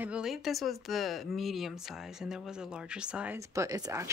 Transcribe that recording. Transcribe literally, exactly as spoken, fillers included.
I believe this was the medium size and there was a larger size, but it's actually